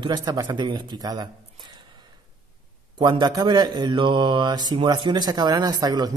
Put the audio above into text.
Está bastante bien explicada. Cuando acabe las simulaciones acabarán hasta que los